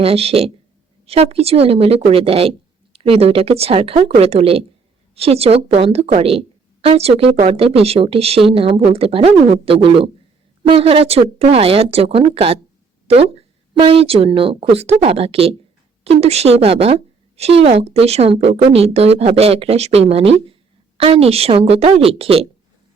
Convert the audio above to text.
আসে, সবকিছু এলোমেলো করে দেয়, হৃদয়টাকে ছারখার করে তোলে। সে চোখ বন্ধ করে আর চোখের পর্দায় ভেসে ওঠে সেই না বলতে পারা মুহূর্তগুলো। মাহারা ছোট্ট আয়াত যখন কাঁদত মায়ের জন্য, খুঁজত বাবাকে, কিন্তু সে বাবা, সেই রক্তের সম্পর্ক নির্দয়ভাবে একরাশ বেমানি আর নিঃসঙ্গতা রেখে।